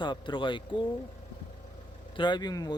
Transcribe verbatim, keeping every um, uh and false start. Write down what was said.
Stop 들어가 있고 driving.